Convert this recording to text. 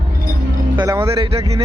তাহলে আমাদের এইটা কিনে।